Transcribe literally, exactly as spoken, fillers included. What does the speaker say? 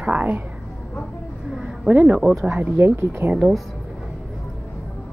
Try. I didn't know Ulta had Yankee candles.